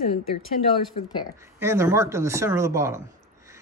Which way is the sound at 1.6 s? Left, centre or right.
Centre.